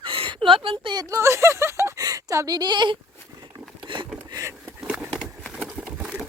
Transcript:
รถมันติดลูก จับดีๆ